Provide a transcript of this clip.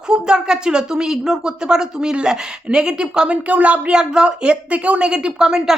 খুব দরকার ছিল। তুমি ইগনোর করতে পারো, তুমি নেগেটিভ কমেন্টকেও লাভ রিয়াক্ট দাও, এর থেকেও নেগেটিভ কমেন্ট।